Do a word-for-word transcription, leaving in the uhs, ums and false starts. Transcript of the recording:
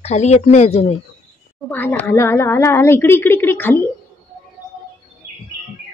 खाली येत नाही अजून. आला आला आला आला आला, इकडे इकडे इकडे खाली.